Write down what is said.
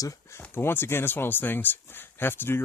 But once again, it's one of those things, have to do your